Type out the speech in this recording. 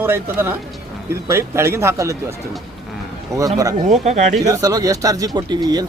ಐತದನ ಇದು ಪೈಪ್ ಕೆಳಗಿಂದ ಹಾಕಲ್ಲತ್ತೀವಿ ಅಷ್ಟೇ ನಾವು. ಹೋಗಕ್ ಬರಕ್. ಹೋಗ ಗಾಡಿ. ಇದ್ರ ಸಲುವಾಗಿ ಎಷ್ಟು ಅರ್ಜಿ ಕೊಟ್ಟಿವಿ, ಏನು.